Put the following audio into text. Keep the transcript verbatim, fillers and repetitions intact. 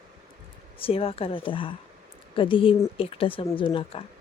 सेवा करत राहा. कधीही एकटं समजू नका.